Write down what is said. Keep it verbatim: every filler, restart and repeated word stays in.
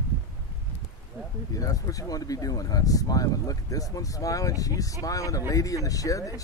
Yeah, that's what you want to be doing, huh? Smiling. Look at this one smiling. She's smiling. The lady in the shed.